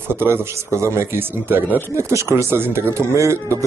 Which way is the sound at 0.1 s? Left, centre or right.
Right.